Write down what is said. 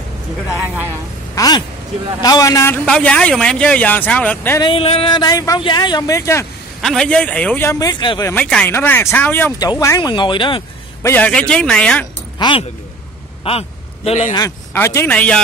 Chiều ra 22 hả? Hả? Đâu anh báo giá giùm em chứ giờ sao được. Để đi đây báo giá cho ông biết chứ. Anh phải giới thiệu cho em biết về mấy cày nó ra sao với ông chủ bán mà ngồi đó. Bây giờ cái chiếc này á hả? Hả? Đưa lưng hả? Chiếc này giờ.